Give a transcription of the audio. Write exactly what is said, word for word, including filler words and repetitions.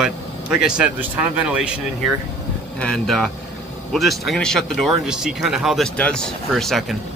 But like I said, there's a ton of ventilation in here, and uh, we'll just, I'm gonna shut the door and just see kind of how this does for a second.